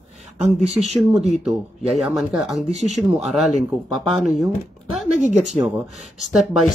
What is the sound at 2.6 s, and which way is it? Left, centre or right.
Speech, right.